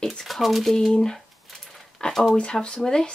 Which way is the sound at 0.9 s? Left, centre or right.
Centre.